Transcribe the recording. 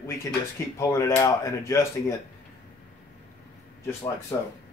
We can just keep pulling it out and adjusting it just like so.